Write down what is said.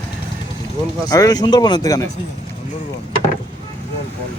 আর এটা সুন্দরবনের এখানে। সুন্দরবন।